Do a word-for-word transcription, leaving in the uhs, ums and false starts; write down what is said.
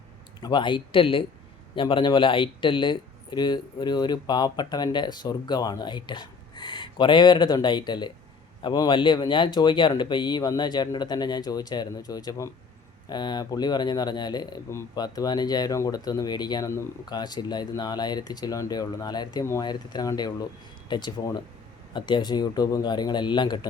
അപ്പോൾ ഐടെൽ, ഞാൻ പറഞ്ഞ പോലെ ഐടെൽ ഒരു ഒരു ഒരു പാവപ്പെട്ടവന്റെ സ്വർഗ്ഗമാണ് ഐടെൽ. കുറേ പേരുടെ അടുത്തുണ്ട് ഐടെൽ. അപ്പം വലിയ ഞാൻ ചോദിക്കാറുണ്ട്, ഇപ്പോൾ ഈ വന്ന ചേട്ടന്റെ അടുത്ത് തന്നെ ഞാൻ ചോദിച്ചായിരുന്നു. ചോദിച്ചപ്പം പുള്ളി പറഞ്ഞതെന്ന് പറഞ്ഞാൽ ഇപ്പം പത്ത് പതിനഞ്ചായിരം കൊടുത്തൊന്നും മേടിക്കാനൊന്നും കാശില്ല, ഇത് നാലായിരത്തി ചില്വാനം രൂപയേ ഉള്ളൂ, നാലായിരത്തി മൂവായിരത്തി ഇത്രയെങ്ങാണ്ടേ ഉള്ളൂ ടച്ച് ഫോണ്. അത്യാവശ്യം യൂട്യൂബും കാര്യങ്ങളെല്ലാം കിട്ടും.